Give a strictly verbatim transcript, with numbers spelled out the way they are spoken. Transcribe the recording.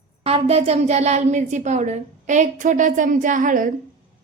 अर्धा चमचा लाल मिरची पावडर, एक छोटा चमचा हळद.